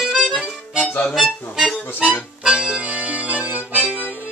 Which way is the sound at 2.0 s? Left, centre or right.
Centre.